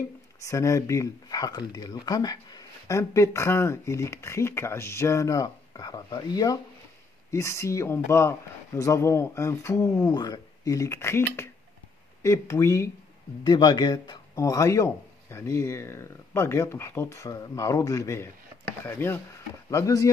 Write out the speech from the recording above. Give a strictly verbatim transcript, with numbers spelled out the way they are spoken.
سنابل في حقل ديال القمح. Un pétrin électrique, عجانة كهربائية. Ici en bas, nous avons un four électrique et puis des baguettes en rayon. يعني باغيت محطوط في معروض للبيع. Très bien. La deuxième.